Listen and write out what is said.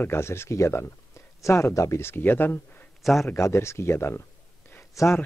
Gazerski 1, car Dabirski 1, car Gaderski 1, car